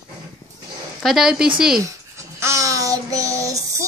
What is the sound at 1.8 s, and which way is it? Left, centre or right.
Child singing, right.